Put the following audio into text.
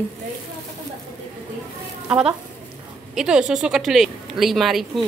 Apa toh? Itu susu kedelai 5.000.